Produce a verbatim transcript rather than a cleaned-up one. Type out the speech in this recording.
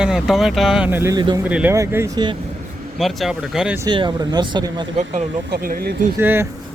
ટમેટા અને લીલી ડુંગળી લેવાઈ ગઈ છે. મરચાં આપણે ઘરે છે. આપણે નર્સરીમાંથી બકાલું લોકલ લઈ લીધું છે.